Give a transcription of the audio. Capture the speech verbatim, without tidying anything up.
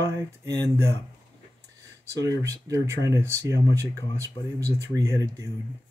And uh, so they're, they're trying to see how much it costs, but it was a three-headed dude.